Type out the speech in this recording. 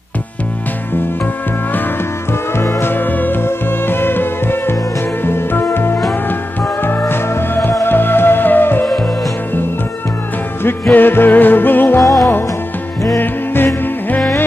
Together we'll walk hand in hand.